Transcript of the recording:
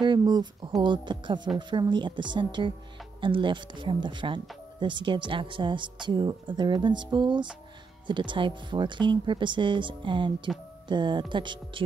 To remove, hold the cover firmly at the center and lift from the front. This gives access to the ribbon spools, to the type for cleaning purposes, and to the TouchGFX